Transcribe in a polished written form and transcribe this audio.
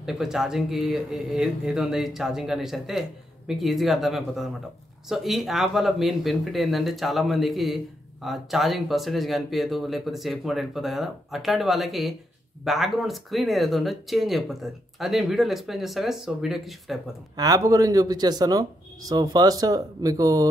లేకపోతే ఛార్జింగ్కి ఏది ఉంది ఛార్జింగ్ అనేసి అయితే మీకు ఈజీగా అర్థమైపోతుంది అనమాట. సో ఈ యాప్ వల్ల మెయిన్ బెనిఫిట్ ఏంటంటే చాలామందికి ఛార్జింగ్ పర్సంటేజ్ కనిపించదు, లేకపోతే సేఫ్ మోడ్ వెళ్ళిపోతుంది కదా, అట్లాంటి వాళ్ళకి బ్యాక్గ్రౌండ్ స్క్రీన్ ఏదైతే ఉందో చేంజ్ అయిపోతుంది. అది నేను వీడియోలో ఎక్స్ప్లెయిన్ చేస్తాను కదా, సో వీడియోకి షిఫ్ట్ అయిపోతాం. యాప్ గురించి చూపించేస్తాను. సో ఫస్ట్ మీకు